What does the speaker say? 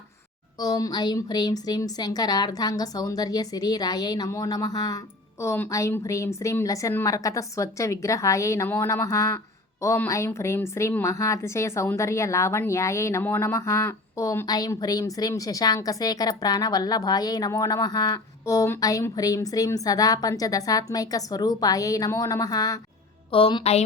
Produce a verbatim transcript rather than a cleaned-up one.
ఓం ఐం హ్రీం శ్రీం శంకరార్ధాంగ సౌందర్య శరీరాయై నమో నమః. ఓం ఐం హ్రీం శ్రీం లసన్మర్కత స్వచ్ఛ విగ్రహాయై నమో నమః. ఓం ఐం హ్రీం శ్రీం మహాతిశయ సౌందర్య లావణ్యాయై నమో నమః. ఓం ఐం హ్రీం శ్రీం శశాంకశేఖర ప్రాణవల్లభాయై నమో నమః. ఓం ఐం హ్రీం శ్రీం సదా పంచదశాత్మైక స్వరూపాయై నమో నమః. ఓం ఐం.